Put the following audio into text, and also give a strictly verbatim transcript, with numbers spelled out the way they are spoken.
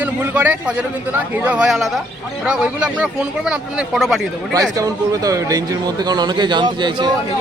ভুল করে, সজেরও কিন্তু না, হেজহগ হয় আলাদা। ওরা ওইগুলো আপনারা ফোন করবেন, আপনাদের ফটো পাঠিয়ে দেবো, ঠিক আছে? প্রাইস কেমন পড়বে তবে রেঞ্জের মধ্যে? কারণ অনেকেই জানতে চাইছে।